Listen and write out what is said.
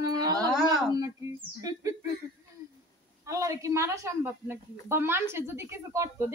নাকি আল্লাহরে কি মারা সম্ভব নাকি? বা মানুষে যদি কিছু করতো।